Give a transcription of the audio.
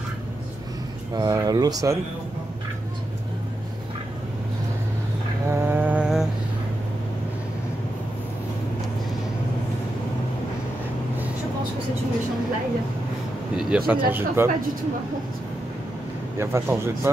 À Lausanne. Je pense que c'est une méchante blague. Il n'y a pas tant jus de pomme. Pas du tout marrante. Il n'y a pas tant jus de pomme.